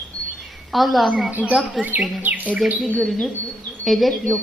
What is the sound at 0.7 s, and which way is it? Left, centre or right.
Speech, centre.